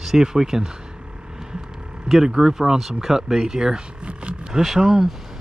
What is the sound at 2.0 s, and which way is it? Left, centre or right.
Speech, centre.